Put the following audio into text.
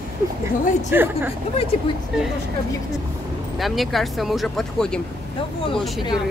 Давайте быть немножко объективнее. Да, мне кажется, мы уже подходим к площади.